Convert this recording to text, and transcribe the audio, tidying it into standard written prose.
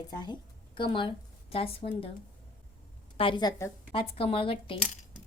आहे. कमळ, जास्वंद, पारिजातक, 5 कमळगट्टे.